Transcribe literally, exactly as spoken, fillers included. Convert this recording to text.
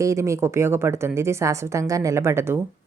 ఇది మీకు ఉపయోగపడుతుంది. ఇది శాశ్వతంగా నిలబడదు.